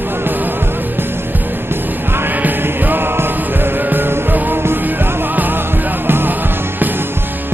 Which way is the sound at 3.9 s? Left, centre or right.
Right.